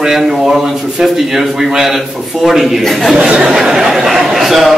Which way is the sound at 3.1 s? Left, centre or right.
Right.